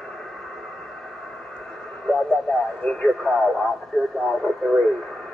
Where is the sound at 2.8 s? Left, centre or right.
Centre.